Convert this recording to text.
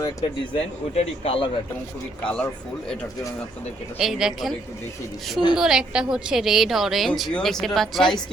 একটা design, ওইটারই colour এবং খুবই কালারফুল। এটার জন্য আমি আপনাদেরকে এটা এই দেখেন, একটু দেখিয়ে দিচ্ছি। সুন্দর একটা হচ্ছে রেড অরেঞ্জ দেখতে পাচ্ছেন। প্রাইস।